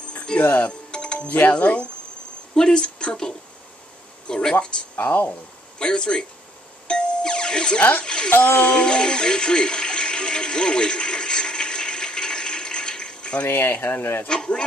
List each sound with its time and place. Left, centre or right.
0.4 s speech: left
0.7 s music: left
1.5 s speech: left
2.5 s a woman's voice: centre
4.9 s speech: left
5.8 s a woman's voice: left
6.9 s music: left
8.0 s a woman's voice: left
8.3 s speech: left
8.6 s music: left
13.5 s speech: left
14.2 s a woman's voice: left